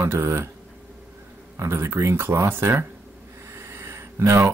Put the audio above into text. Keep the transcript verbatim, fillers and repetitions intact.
Onto the onto the green cloth there. Now.